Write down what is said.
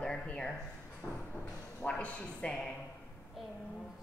Here. What is she saying?